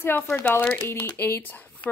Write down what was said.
Sale for $1.88.